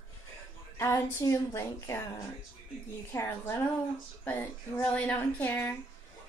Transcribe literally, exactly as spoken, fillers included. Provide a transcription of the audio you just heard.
Attitude like uh, you care a little, but you really don't care.